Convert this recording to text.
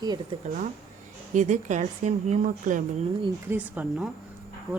எடுத்துக்கலாம். இது calcium haemoglobin increase பண்ணும்.